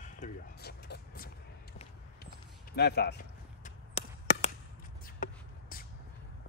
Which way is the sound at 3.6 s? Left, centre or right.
Left.